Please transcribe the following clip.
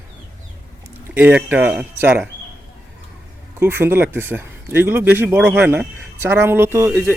এই একটা চারা খুব সুন্দর লাগতেছে। এইগুলো বেশি বড় হয় না চারা, মূলত এই যে।